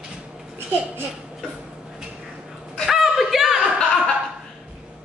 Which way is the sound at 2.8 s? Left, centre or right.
Centre.